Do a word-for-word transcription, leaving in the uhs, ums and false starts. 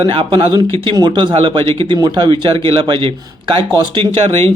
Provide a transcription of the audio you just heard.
आणि आपण अजून किती मोठं झालं पाहिजे, किती मोठा विचार केला पाहिजे, काय कॉस्टिंगच्या रेंज.